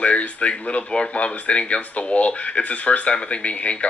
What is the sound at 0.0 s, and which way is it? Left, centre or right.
Speech, left.